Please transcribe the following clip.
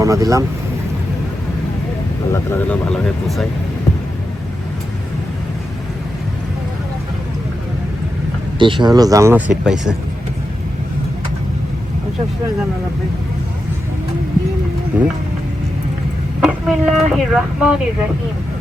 রওনা দিলাম। আল্লাহ তাআলা যেন ভালোভাবে পৌঁছায়। টেশা হলো জানলা সিট পাইছে। সবসময় জানালা পাই। হুম। বিসমিল্লাহির রহমানির রহিম।